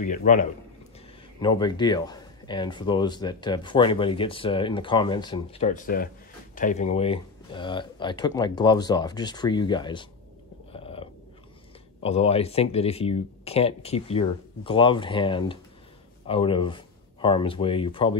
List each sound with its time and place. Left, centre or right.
0.0 s a man's voice: centre
10.7 s dog: centre
12.0 s speech: centre